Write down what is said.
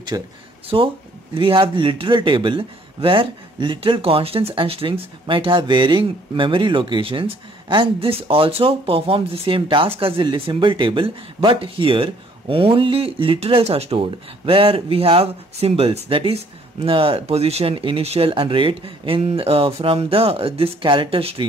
So we have the literal table where literal constants and strings might have varying memory locations, and this also performs the same task as the symbol table, but here only literals are stored, where we have symbols, that is position, initial and rate in from the this character stream.